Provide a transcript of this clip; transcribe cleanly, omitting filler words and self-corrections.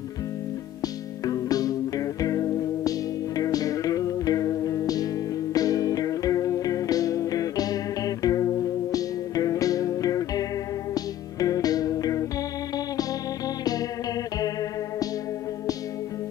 (no speech)